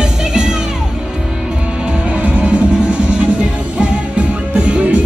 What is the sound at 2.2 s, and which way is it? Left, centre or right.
Music, right.